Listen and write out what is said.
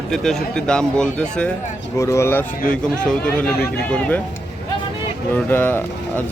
63 দাম বলতেছে, গরুওয়ালা 2 কম 70 হলে বিক্রি করবে গরুটা।